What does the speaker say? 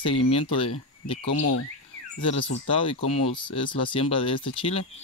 Seguimiento de cómo es el resultado y cómo es la siembra de este chile.